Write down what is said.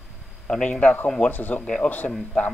Ở đây chúng ta không muốn sử dụng cái option 8.